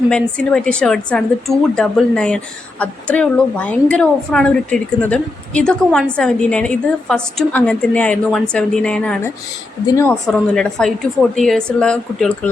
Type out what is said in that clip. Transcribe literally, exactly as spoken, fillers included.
മെൻസിന് പറ്റിയ ഷർട്ട്സാണ് ഇത്. To double nine അത്രയേ ഉള്ളൂ. ഭയങ്കര ഓഫറാണ് ഇവർ ഇട്ടിരിക്കുന്നത്. ഇതൊക്കെ one seventy nine. ഇത് ഫസ്റ്റും അങ്ങനെ തന്നെയായിരുന്നു, one seventy nine ആണ്. ഇതിന് ഓഫറൊന്നുമില്ല കേട്ടോ. Five to forty ഇയേഴ്സുള്ള കുട്ടികൾക്കുള്ള.